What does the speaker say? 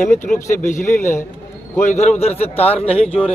नियमित रूप से बिजली लें, कोई इधर उधर से तार नहीं जोड़े।